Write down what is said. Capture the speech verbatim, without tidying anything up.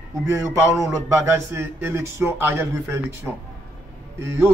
Ou bien yo parlons l'autre bagage, c'est élection, Ariel veut faire élection. Et yo.